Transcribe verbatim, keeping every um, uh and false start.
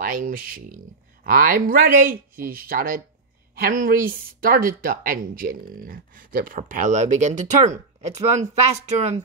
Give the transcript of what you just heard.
Flying machine. "I'm ready," he shouted. Henry started the engine. The propeller began to turn. It spun faster and